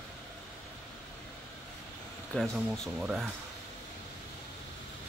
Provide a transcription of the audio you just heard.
कैसा मौसम हो रहा है।